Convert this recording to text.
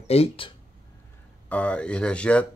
8. It has yet